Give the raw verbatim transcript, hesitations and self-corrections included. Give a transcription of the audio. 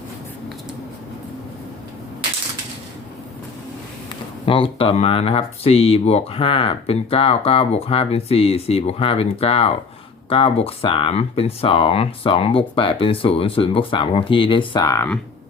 งวดต่อมานะครับสี่บวกห้าเป็นเก้า เก้าบวกห้าเป็นสี่ สี่บวกห้าเป็นเก้า เก้าบวกสามเป็นสอง สองบวกแปดเป็นศูนย์ ศูนย์บวกสามคงที่ได้สาม